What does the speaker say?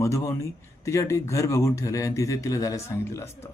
मधुभाऊंनी तिच्यासाठी घर बघून ठेवलंय आणि तिथे तिला जायला सांगितलेलं असतं.